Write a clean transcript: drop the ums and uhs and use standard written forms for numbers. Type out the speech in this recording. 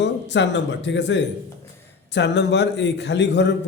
4 নম্বর, ঠিক আছে? 4 নম্বর, এই খালি ঘরের।